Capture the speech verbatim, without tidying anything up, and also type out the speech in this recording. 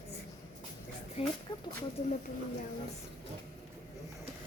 Скрипка, походу, не помінялась.